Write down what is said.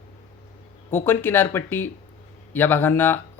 कोकण किनारपट्टी या भागांना.